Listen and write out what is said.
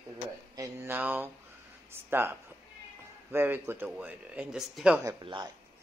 And now stop. Very good weather and still have light.